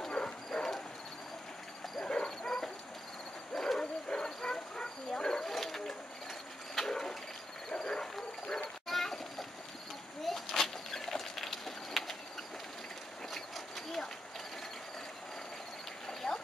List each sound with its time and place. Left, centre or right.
0.1 s dog: centre
2.0 s dog: left
2.4 s dog: centre
3.5 s bow-wow: centre
4.1 s bow-wow: centre
5.4 s dog: centre
6.7 s a sound: centre
13.3 s a sound: centre
16.1 s a sound: centre